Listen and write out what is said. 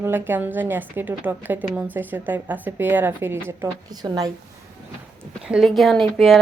কেমন জানি আজকে একটু টক খাইতে মন চাইছে, তাই আছে পেয়ারা ফ্রিজে, টক কিছু নাই। লিগে এই পেয়ারা।